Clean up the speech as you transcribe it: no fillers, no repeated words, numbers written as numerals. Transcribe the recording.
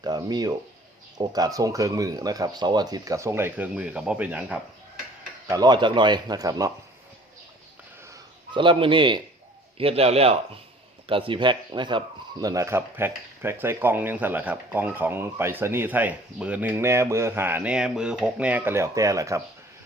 ก็มี โอกาสส่งเครื่องมือนะครับเสาร์อาทิตย์ก็ส่งได้เครื่องมือก็บ่เป็นหยังครับ ก็รอจักหน่อยนะครับเนาะ สำหรับมื้อนี้เฮ็ดแล้วแล้ว ก็สิแพ็คนะครับนั่นนะครับแพ็คใส่กล่องยังซั่นล่ะครับกล่องของไปรษณีย์ไทยเบอร์1แน่เบอร์5แน่เบอร์6แน่ก็แล้วแต่ล่ะครับ